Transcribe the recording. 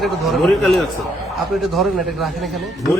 মুড়ির কালি রাখছেন। আপনি এটা ধরেন, এটা রাখেন এখানে।